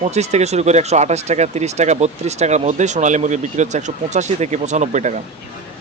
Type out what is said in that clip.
25 থেকে শুরু করে 128 টাকা, 30 টাকা, 32 টাকার মধ্যেই সোনালী মুরগি বিক্রি হচ্ছে 185 থেকে 95 টাকা।